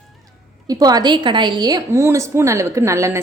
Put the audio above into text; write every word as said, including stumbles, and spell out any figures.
இப்போது அதே கடாயிலேயே மூணு ஸ்பூன் அளவுக்கு நல்லெண்ணெய்.